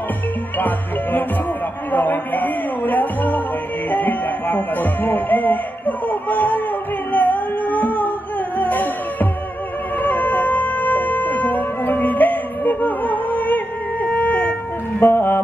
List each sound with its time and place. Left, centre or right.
0.6 s speech: left
7.1 s music: left
14.0 s wind instrument: left
15.0 s music: left